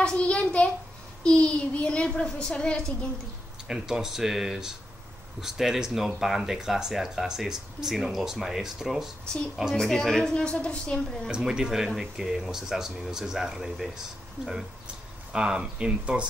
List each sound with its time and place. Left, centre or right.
0.0 s a woman's voice: centre
3.6 s speech: centre
9.8 s a woman's voice: centre
10.3 s a woman's voice: centre
11.2 s speech: centre
15.3 s speech: centre